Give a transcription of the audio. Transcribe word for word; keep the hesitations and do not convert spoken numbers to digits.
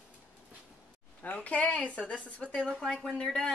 Okay, so this is what they look like when they're done.